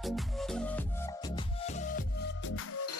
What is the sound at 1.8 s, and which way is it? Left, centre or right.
Music, left.